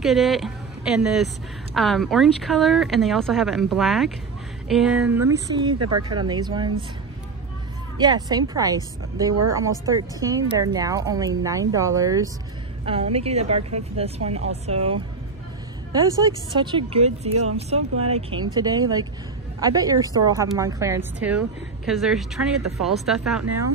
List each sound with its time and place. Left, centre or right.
0.0 s a woman's voice: centre
5.3 s a woman's voice: centre
5.8 s speech: right
6.0 s a woman's voice: centre
8.0 s a woman's voice: centre